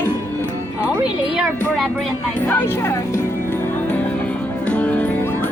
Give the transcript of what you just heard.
Oh, really? You're forever in my heart. Sure.